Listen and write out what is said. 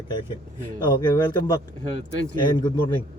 Okay. Okay, welcome back. Thank you. And good morning.